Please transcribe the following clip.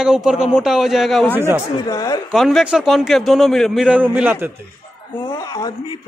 ऊपर का मोटा हो जाएगा, उस हिसाब से। कॉन्वेक्स और कॉनकेव दोनों मिरर मिलाते थे। वो आदमी।